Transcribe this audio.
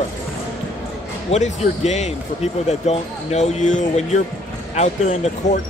What is your game for people that don't know you? When you're out there on the court